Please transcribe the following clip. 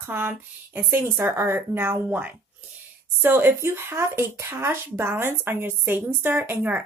and Savings Star are now one. So if you have a cash balance on your Savings Star and you are